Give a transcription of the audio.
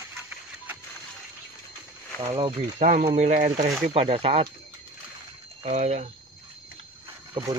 Kalau bisa memilih entres itu pada saat kebun.